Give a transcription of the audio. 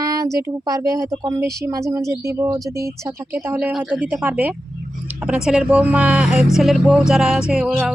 যেটুকু পারবে হয়তো কম বেশি মাঝে মাঝে দিব, যদি ইচ্ছা থাকে তাহলে হয়তো দিতে পারবে। আপনার ছেলের বৌমা, ছেলের বউ যারা আছে ওরা।